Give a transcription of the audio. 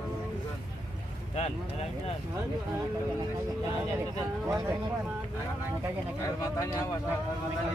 Dan. Air matanya awas, air matanya.